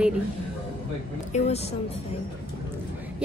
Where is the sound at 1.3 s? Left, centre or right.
Left.